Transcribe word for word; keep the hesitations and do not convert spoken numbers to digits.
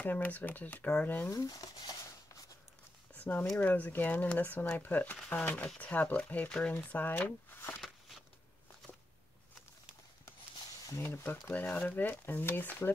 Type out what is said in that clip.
Pamera's Vintage Garden. Tsunami Rose again, and this one I put um, a tablet paper inside. Made a booklet out of it, and these flip.